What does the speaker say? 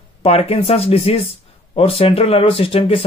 Parkinson's disease और central nervous system की।